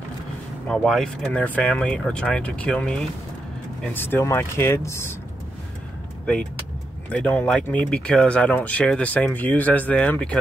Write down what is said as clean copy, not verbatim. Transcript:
My wife and their family are trying to kill me and steal my kids. They don't like me because I don't share the same views as them, because